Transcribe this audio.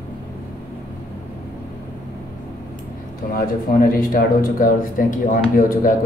तो हमारा जो फ़ोन है रीस्टार्ट हो चुका है और देखते हैं कि ऑन भी हो चुका है।